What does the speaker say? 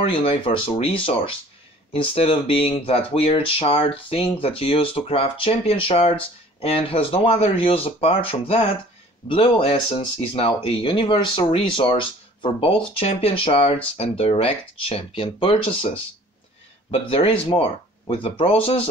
Universal resource. Instead of being that weird shard thing that you use to craft champion shards and has no other use apart from that, Blue Essence is now a universal resource for both champion shards and direct champion purchases. But there is more. With the process